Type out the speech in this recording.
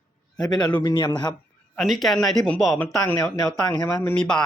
ให้เป็นอลูมิเนียมนะครับ อันนี้แกนในที่ผมบอกมันตั้งแนวตั้งใช่ไหมมันมีบา